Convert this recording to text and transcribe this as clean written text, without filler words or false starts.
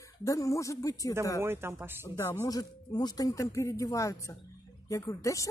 Да, может быть, это... Домой там пошли. Да, может, они там переодеваются. Я говорю, да.